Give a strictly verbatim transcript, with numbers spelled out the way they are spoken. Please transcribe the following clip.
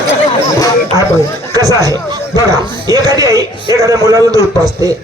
हा बाई, कसं आहे बघा, एखादी आई एखाद्या मुलाला दूध पाजते.